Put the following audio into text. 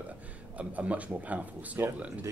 a much more powerful Scotland.